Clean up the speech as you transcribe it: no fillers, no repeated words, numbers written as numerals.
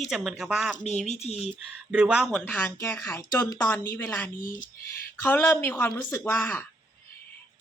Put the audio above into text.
จะเหมือนกับว่ามีวิธีหรือว่าหนทางแก้ไขจนตอนนี้เวลานี้ เขาเริ่มมีความรู้สึกว่า